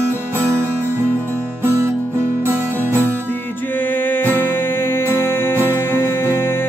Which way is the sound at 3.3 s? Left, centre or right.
Left.